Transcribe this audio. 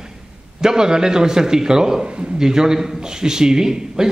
Dopo aver letto questo articolo, dei giorni successivi, ho